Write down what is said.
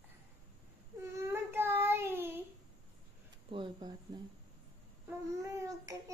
कोई बात नहीं। मम्मी।